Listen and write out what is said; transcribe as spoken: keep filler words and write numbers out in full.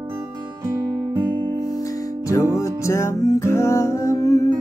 จดจำคำ